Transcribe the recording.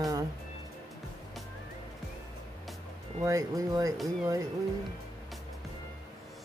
Lightly, lightly, lightly.